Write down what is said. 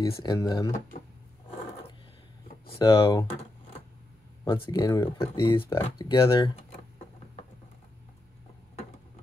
In them. So once again, we'll put these back together.